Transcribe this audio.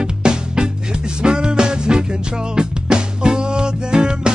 It's not a man to control all their.